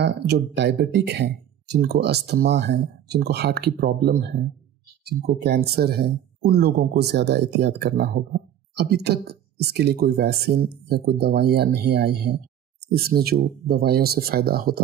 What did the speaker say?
जो डायबिटिक हैं, जिनको अस्थमा है, जिनको हार्ट की प्रॉब्लम है, जिनको कैंसर है, उन लोगों को ज़्यादा एहतियात करना होगा। अभी तक इसके लिए कोई वैक्सीन या कोई दवाइयाँ नहीं आई हैं। इसमें जो दवाइयों से फ़ायदा होता।